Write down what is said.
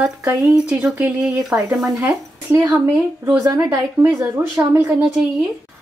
कई चीज़ों के लिए ये फ़ायदेमंद है, इसलिए हमें रोज़ाना डाइट में ज़रूर शामिल करना चाहिए।